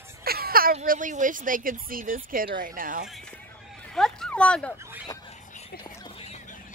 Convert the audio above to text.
I really wish they could see this kid right now. What's the logo?